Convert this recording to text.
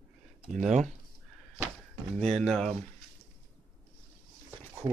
You know? And then, of